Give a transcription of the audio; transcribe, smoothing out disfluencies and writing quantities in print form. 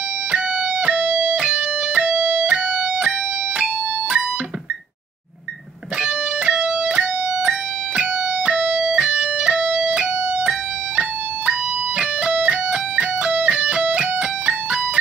(no speech)